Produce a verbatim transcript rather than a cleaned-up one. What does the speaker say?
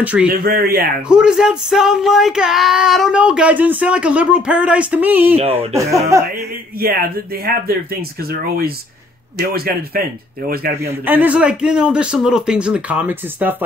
They're very, yeah. Who does that sound like? I don't know, guys. It doesn't sound like a liberal paradise to me. No, it doesn't. No, it, yeah, they have their things because they're always, they always got to defend. They always got to be on the defense. And there's like, you know, there's some little things in the comics and stuff.